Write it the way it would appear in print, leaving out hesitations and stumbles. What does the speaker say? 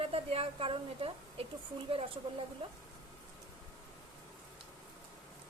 দেওয়ার কারণ এটা একটু ফুলবে রসগোল্লাগুলো।